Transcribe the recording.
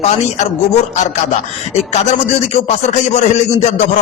পানি আর গোবর আর কাদা। এই কাদার মধ্যে যদি কেউ পাসার খাইয়ে পড়ে হেলে কিন্তু আর দফা।